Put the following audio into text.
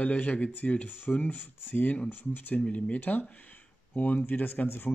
Löcher gezielte 5, 10 und 15 mm. Und wie das Ganze funktioniert,